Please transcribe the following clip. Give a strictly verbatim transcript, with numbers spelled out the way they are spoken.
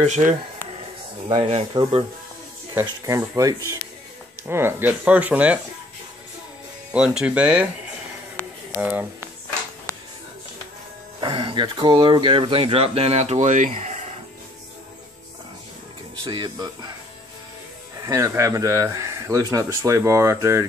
Chris here, ninety-nine Cobra, caster camber plates. Alright, got the first one out. Wasn't too bad. Um, got the coilover, got everything dropped down out the way. You can't see it, but ended up having to loosen up the sway bar right there to